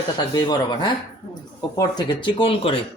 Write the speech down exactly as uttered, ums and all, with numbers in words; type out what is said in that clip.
থাকবে এই বরাবর, হ্যাঁ, উপর থেকে চিকন করে।